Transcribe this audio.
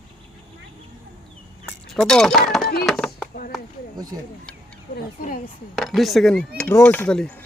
কত? 20 second draw হয়েছে তাহলে।